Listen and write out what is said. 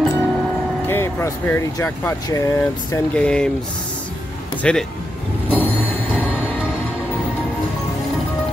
Okay, Prosperity Jackpot Champs, 10 games. Let's hit it.